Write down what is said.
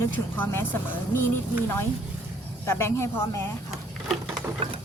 นึกถึงพ่อแม่เสมอ มีนิดมีน้อย ก็แบ่งให้พ่อแม่ค่ะ